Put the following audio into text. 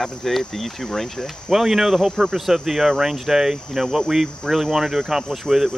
Happened today at the YouTube Range Day? Well, you know, the whole purpose of the range day, you know, what we really wanted to accomplish with it.